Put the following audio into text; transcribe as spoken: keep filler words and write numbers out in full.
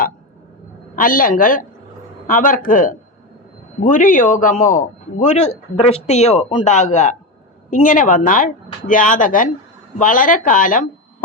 അല്ലെങ്കിൽ അവർക്ക് ഗുരുയോഗമോ ഗുരുദൃഷ്ടിയോ ഉണ്ടാകുക. ഇങ്ങനെ വന്നാൽ ജാതകൻ വളരെ കാലം.